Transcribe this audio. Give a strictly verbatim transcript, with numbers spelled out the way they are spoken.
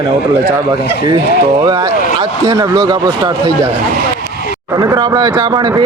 અને હોટલે ચા બા કંઈક પીવી. તો હવે આ- આજથી એને બ્લોગ આપણો સ્ટાર્ટ થઈ જાય. તો મિત્રો, આપણે હવે ચા પાણી પી.